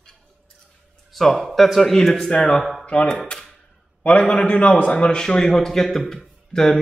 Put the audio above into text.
So that's our ellipse there now drawn in. What I'm going to do now is I'm going to show you how to get the